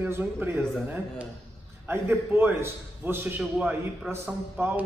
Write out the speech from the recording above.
Mesma empresa, né? É. Aí depois você chegou aí para São Paulo.